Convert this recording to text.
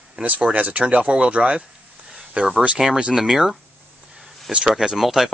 And this Ford has a turndown four-wheel drive. The reverse camera's in the mirror. This truck has a multi.